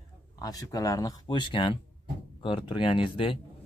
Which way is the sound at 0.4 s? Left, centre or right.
Centre.